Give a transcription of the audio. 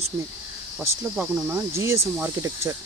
ஃபஸ்ட்டில் பார்க்கணுன்னா GSM architecture.